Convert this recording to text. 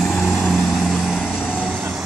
(no speech)